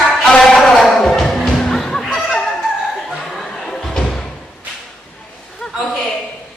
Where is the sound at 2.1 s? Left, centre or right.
Centre.